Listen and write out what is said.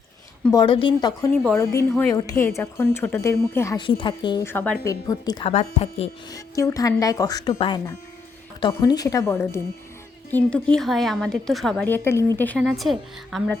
বড়দিন তখনই বড়দিন হয়ে ওঠে যখন ছোটদের মুখে হাসি থাকে, সবার পেট ভর্তি খাবার থাকে, কেউ ঠান্ডায় কষ্ট পায় না, তখনই সেটা বড়দিন। কিন্তু কি হয়, আমাদের তো সবারই একটা লিমিটেশান আছে, আমরা।